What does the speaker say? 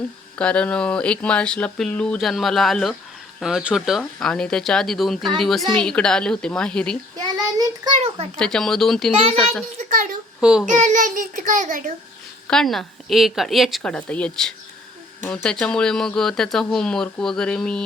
कारण 1 मार्चला पिल्लू जन्माला आलं छोटं आणि त्याच्या आधी 2-3 दिवस मी इकडं आले होते माहेरी. याला नीट काढू का? त्याच्यामुळे 2-3 दिवसाचा नीट काढू. हो. त्याला नीट काय काढू? काढ ना, ए काढ, एच काढ आता, एच. त्याच्यामुळे मग त्याचा होमवर्क वगैरे मी.